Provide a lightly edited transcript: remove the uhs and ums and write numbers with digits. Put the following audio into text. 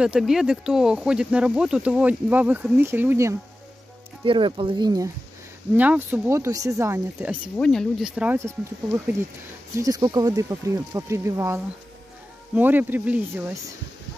От обеды, кто ходит на работу, того два выходных, и люди в первой половине дня в субботу все заняты. А сегодня люди стараются, смотрю, повыходить. Смотрите, сколько воды поприбивало. Море приблизилось.